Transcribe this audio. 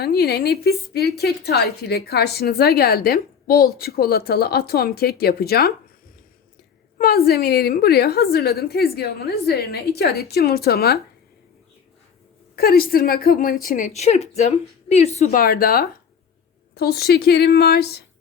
Yine nefis bir kek tarifiyle karşınıza geldim. Bol çikolatalı atom kek yapacağım. Malzemelerimi buraya hazırladım. Tezgahımın üzerine 2 adet yumurtamı karıştırma kabımın içine çırptım. 1 su bardağı toz şekerim var.